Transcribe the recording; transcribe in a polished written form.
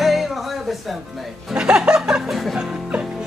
Hej, vad har jag bestämt mig?